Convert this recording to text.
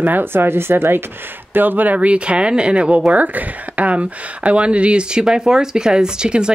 Out, so I just said, like, build whatever you can and it will work. I wanted to use 2x4s because chickens